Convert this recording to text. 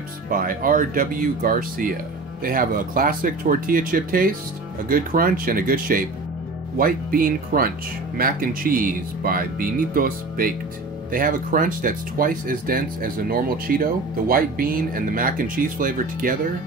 By R.W. Garcia. They have a classic tortilla chip taste, a good crunch, and a good shape. White Bean Crunch Mac and Cheese by Beanitos Baked. They have a crunch that's twice as dense as a normal Cheeto. The white bean and the mac and cheese flavor together.